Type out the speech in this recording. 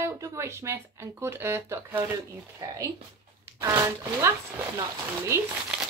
WH Smith and goodearth.co.uk. And last but not least,